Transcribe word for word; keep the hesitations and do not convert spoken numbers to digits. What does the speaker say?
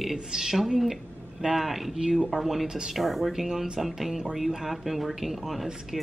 It's showing that you are wanting to start working on something, or you have been working on a skill.